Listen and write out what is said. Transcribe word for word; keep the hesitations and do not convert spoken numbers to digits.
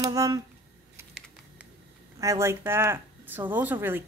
Of them. I like that. So those are really